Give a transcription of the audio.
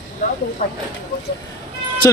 这。